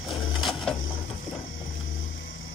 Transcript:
(no speech)